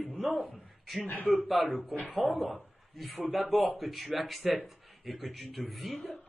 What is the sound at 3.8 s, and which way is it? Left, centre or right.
Speech, centre.